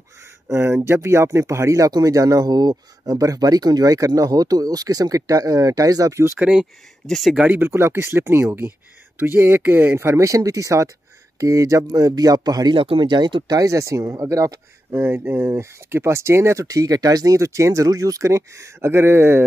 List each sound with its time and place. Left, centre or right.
0.5 s speech: right
7.1 s speech: centre
7.3 s speech: right
12.7 s speech: right
14.9 s speech: right